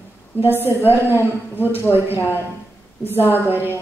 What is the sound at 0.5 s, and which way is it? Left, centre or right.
A woman's voice, right.